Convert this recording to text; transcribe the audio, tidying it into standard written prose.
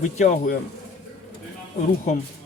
Витягуємо рухом.